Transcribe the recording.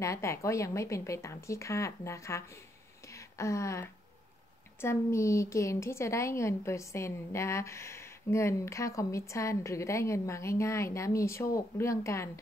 นะแต่ก็ยังไม่เป็นไปตามที่คาดนะคะ จะมีเกณฑ์ที่จะได้เงินเปอร์เซ็นต์นะคะ เงินค่าคอมมิชชั่นหรือได้เงินมาง่ายๆนะมีโชคเรื่องการ